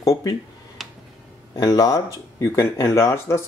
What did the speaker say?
Copy, enlarge. You can enlarge the